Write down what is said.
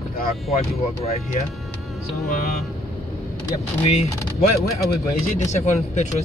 Quality work right here. So yep, where are we going? Is it the second petrol?